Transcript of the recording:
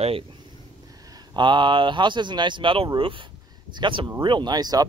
Right. The house has a nice metal roof. It's got some real nice